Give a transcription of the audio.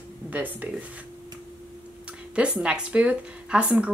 This booth. This next booth has some